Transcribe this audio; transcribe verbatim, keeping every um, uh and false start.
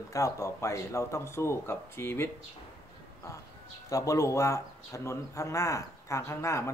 ก้าวต่อไปเราต้องสู้กับชีวิต ก็บ่รู้ว่าถนนข้างหน้าทางข้างหน้ามัน